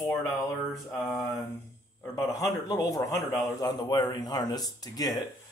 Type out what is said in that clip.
$4 on, or about 100, a little over $100 on the wiring harness to get.